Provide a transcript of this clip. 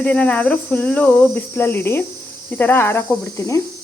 ದಿನನಾದರೂ full ಬಿಸಿಲಲ್ಲಿ ಇಡಿ. ಈ ಥರ ಆರಾಕೋಬಿಡ್ತೀನಿ.